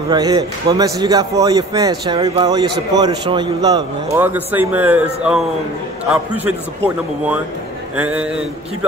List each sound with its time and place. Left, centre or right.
0.1 s a man's voice: centre
8.0 s speech: centre